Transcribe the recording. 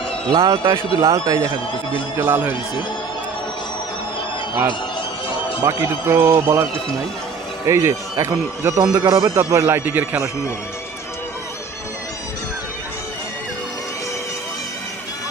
লালটা শুধু লালটাই দেখা যাচ্ছে, বিল্ডিংটা লাল হয়ে গেছে, আর বাকিটা তো বলার কিছু নাই। এই যে এখন যত অন্ধকার হবে তারপরে লাইটিংয়ের খেলা শুরু হবে।